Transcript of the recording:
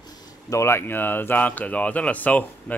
Độ lạnh ra cửa gió rất là sâu. Đây.